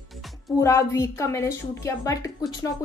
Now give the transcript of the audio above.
पूरा वीक का मैंने शूट किया, बट कुछ ना कुछ।